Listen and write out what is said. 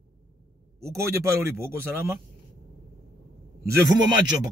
Ukoje pale ulipo? Uko salama? Mzee Fumba Macho hapa.